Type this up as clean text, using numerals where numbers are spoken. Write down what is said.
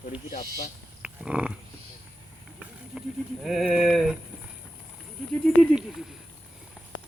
শরীফের আব্বা।